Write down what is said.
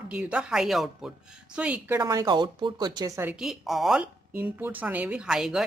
Give the high output. So ఇక్కడ మనకి అవుట్పుట్కి వచ్చేసరికి ఆల్ ఇన్పుట్స్ అనేవి హైగా.